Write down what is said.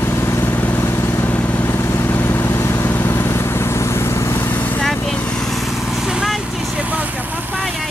Tak więc trzymajcie się, Bozio, papaja.